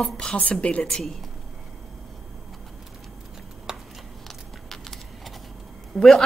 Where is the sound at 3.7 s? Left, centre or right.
Centre.